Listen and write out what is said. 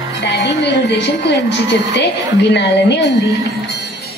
Daddy, మీరు దేశం గురించి చెప్తే వినాలని ఉంది.